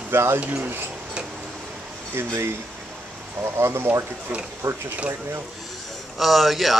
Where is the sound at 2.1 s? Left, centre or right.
Right.